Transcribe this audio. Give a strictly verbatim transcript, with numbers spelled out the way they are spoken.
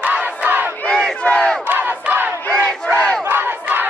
Palestine! Israel! Palestine! Israel! Palestine!